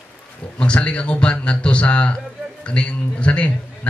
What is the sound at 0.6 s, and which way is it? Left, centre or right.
Speech, left.